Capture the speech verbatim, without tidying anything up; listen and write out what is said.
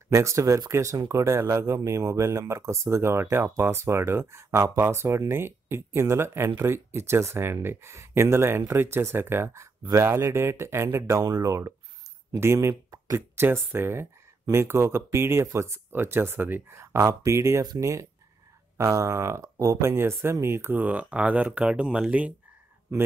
Next verification కూడా ఎలాగో మీ mobile నెంబర్కి వస్తుంది కాబట్టి ఆ పాస్వర్డ్ ఆ పాస్వర్డ్ని ఇందులో ఎంట్రీ ఇచ్చేసేయండి. ఇందులో ఎంట్రీ ఇచ్చేసాక validate and download దీన్ని క్లిక్ చేస్తే మీకు ఒక పీడిఎఫ్ వచ్చేస్తుంది. ఆ పీడిఎఫ్ని ఓపెన్ చేస్తే మీకు ఆధార్ కార్డు మళ్ళీ.